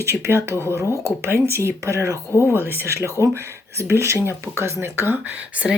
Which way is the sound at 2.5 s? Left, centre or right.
Right.